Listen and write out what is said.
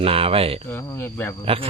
หน้าไว้ เออ เฮาเฮ็ดแบบ